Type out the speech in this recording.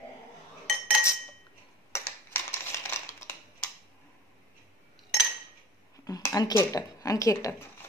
आणखी एक टाक, आणखी एक टाक.